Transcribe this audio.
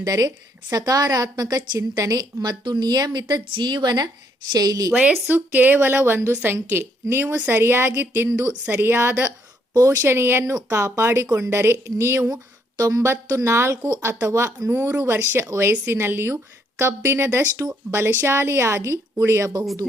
ಎಂದರೆ ಸಕಾರಾತ್ಮಕ ಚಿಂತನೆ ಮತ್ತು ನಿಯಮಿತ ಜೀವನ ಶೈಲಿ. ವಯಸ್ಸು ಕೇವಲ ಒಂದು ಸಂಖ್ಯೆ. ನೀವು ಸರಿಯಾಗಿ ತಿಂದು ಸರಿಯಾದ ಪೋಷಣೆಯನ್ನು ಕಾಪಾಡಿಕೊಂಡರೆ ನೀವು 94 ಅಥವಾ 100 ವರ್ಷ ವಯಸ್ಸಿನಲ್ಲಿಯೂ ಕಬ್ಬಿಣದಷ್ಟು ಬಲಶಾಲಿಯಾಗಿ ಉಳಿಯಬಹುದು.